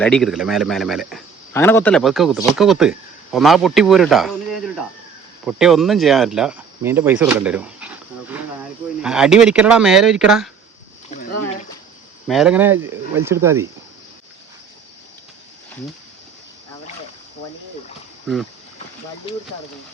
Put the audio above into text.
അടിക്കെടുക്കല്ലേ, മേലെ മേലെ മേലെ. അങ്ങനെ കൊത്തല്ലേ, പതുക്കെ കൊത്ത്, പതുക്കെ കൊത്ത്. ഒന്നാ പൊട്ടി പോരുട്ടാ. പൊട്ടിയ ഒന്നും ചെയ്യാൻ പറ്റില്ല, മീനിന്റെ പൈസ കൊടുക്കേണ്ടി വരും. അടി വലിക്കലടാ, മേലെ വലിക്കടാ, മേലെ ഇങ്ങനെ വലിച്ചെടുത്താൽ മതി.